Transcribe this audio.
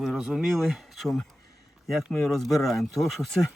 Ви розуміли, як ми її розбираємо. Тому що це.